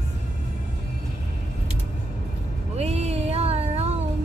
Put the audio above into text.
We are.